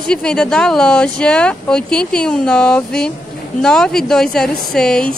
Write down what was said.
De venda da loja 819 9206.